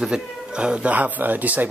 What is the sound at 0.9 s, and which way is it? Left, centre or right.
Speech, right.